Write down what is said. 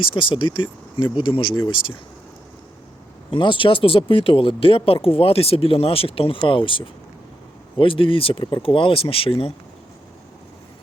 Садити не буде можливості. У нас часто запитували, де паркуватися біля наших таунхаусів. Ось дивіться, припаркувалась машина.